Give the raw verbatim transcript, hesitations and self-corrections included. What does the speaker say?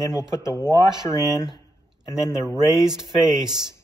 Then we'll put the washer in and then the raised face.